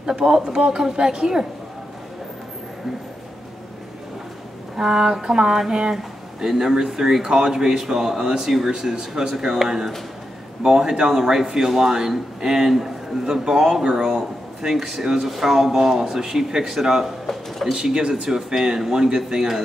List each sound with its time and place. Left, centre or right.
0.0 s a man's voice: centre
4.7 s a man's voice: centre